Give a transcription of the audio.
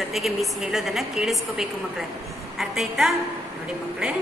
ಜೊತೆಗೆ ಮಿಸ್ ಹೇಳೋದನ್ನ ಕೇಳಿಸ್ಕೋಬೇಕು ಮಕ್ಕಳೇ. ಅರ್ಥ ಆಯ್ತಾ? ನೋಡಿ ಮಕ್ಕಳೇ.